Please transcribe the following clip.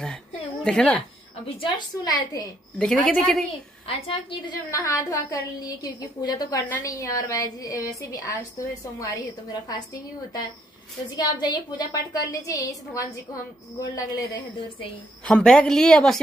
देखिए ना, अभी जस्ट सुलाए थे। देखिए देखिए देखिए। अच्छा की तो जब नहा धोआ कर लिए, क्योंकि पूजा तो करना नहीं है और वैसे भी आज तो सोमवारी है तो मेरा फास्टिंग ही होता है। तो जी आप जाइए पूजा पाठ कर लीजिए, यहीं से भगवान जी को हम गोड़ लग ले रहे हैं दूर से ही। हम बैग लिए बस।